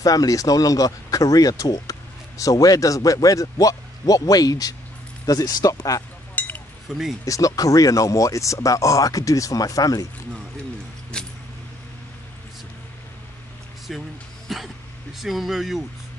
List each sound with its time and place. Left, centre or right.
0.0 s speech: left
6.3 s clink: left
6.9 s speech: centre
7.2 s speech: left
11.1 s keys jangling: centre
14.5 s speech: centre